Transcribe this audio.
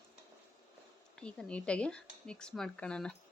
ಈಗ ನೀಟಾಗಿ ಮಿಕ್ಸ್ ಮಾಡ್ಕೊಳ್ಳೋಣ.